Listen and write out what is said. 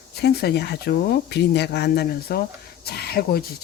생선이 아주 비린내가 안 나면서 잘 구워지죠.